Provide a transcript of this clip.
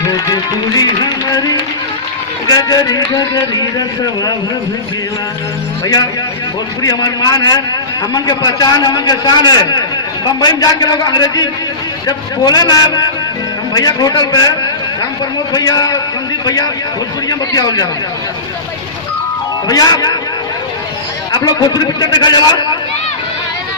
भोजपुरी हमारी गगरी गगरी रसवा भभकेला। भैया भोजपुरी हमारी मान है, हमन के पहचान, हमन के शान है। बम्बई में जाके लोग अंग्रेजी जब बोले ना, हम भैया के होटल पे, राम प्रमोद भैया, संदीप भैया भोजपुरी में बतिया हो जा। भैया आप लोग भोजपुरी पिक्चर देखा जाला।